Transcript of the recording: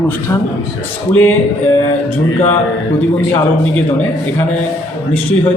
অনুষ্ঠান স্কুলে ঝুনকা প্রতিবন্ধী আলোক নিকেতনে এখানে নিশ্চয়ই হয়তো।